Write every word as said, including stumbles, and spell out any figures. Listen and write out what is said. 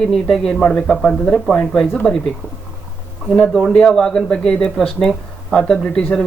ನೀಟಾಗಿ ಏನು ಮಾಡಬೇಕಪ್ಪ ಅಂತಂದರೆ ಪಾಯಿಂಟ್ ವೈಸ್ ಬರಿಬೇಕು. ಇನ್ನು ದೋಂಡಿಯಾ ವಾಗನ್ ಬಗ್ಗೆ ಇದೆ ಪ್ರಶ್ನೆ. ಆತ ಬ್ರಿಟಿಷರ.